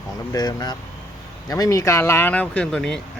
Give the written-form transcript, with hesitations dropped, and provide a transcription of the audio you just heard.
ของเดิมๆนะครับ ยังไม่มีการล้างนะครับเครื่องตัวนี้